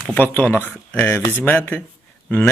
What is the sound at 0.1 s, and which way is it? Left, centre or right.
Speech, left.